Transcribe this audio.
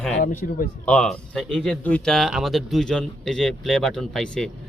হ্যাঁ। আমি শিরু পাইছি। ও, তা এই যে দুইটা আমাদের দুইজন এই যে প্লে বাটন পাইছে।